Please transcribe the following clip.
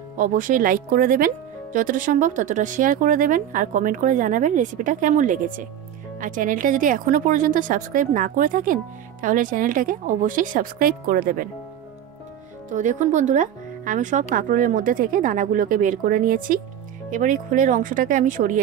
অবশ্যই লাইক করে দেবেন, যতটা সম্ভব ততটা শেয়ার করে দেবেন, আর কমেন্ট করে জানাবেন রেসিপিটা কেমন লেগেছে। আর চ্যানেলটা যদি এখনও পর্যন্ত সাবস্ক্রাইব না করে থাকেন তাহলে চ্যানেলটাকে অবশ্যই সাবস্ক্রাইব করে দেবেন। তো দেখুন বন্ধুরা, আমি সব কাঁকরোলের মধ্যে থেকে দানাগুলোকে বের করে নিয়েছি। এবার এই খোলের অংশটাকে আমি সরিয়ে